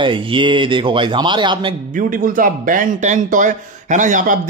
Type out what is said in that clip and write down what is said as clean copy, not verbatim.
ये देखो गाइस, हमारे हाथ में एक ब्यूटीफुल सा बेन 10 टॉय है ना। यहाँ पे आप।